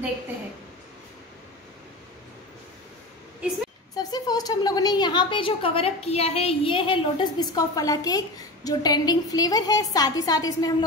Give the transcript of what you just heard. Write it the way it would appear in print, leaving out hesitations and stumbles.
देखते हैं। इसमें सबसे फर्स्ट हम लोगों ने यहाँ पे जो कवर अप किया है ये है लोटस बिस्कॉफ वाला केक, जो ट्रेंडिंग फ्लेवर है। साथ ही साथ इसमें हम लोग